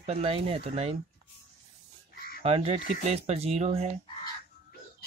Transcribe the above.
पर 9 है तो 9, 100 की प्लेस पर 0 है।